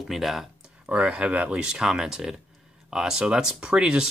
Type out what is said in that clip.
Me that, or have at least commented. So that's pretty.